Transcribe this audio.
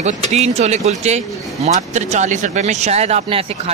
देखो 3 छोले कुलचे मात्र 40 रुपए में, शायद आपने ऐसे खाए।